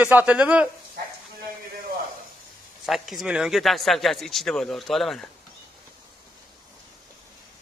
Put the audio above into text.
Sotildimi? 8 millionga berib yubordim. 8 millionga dastavkasi ichida bo'ldi, o'rtoqlar mana.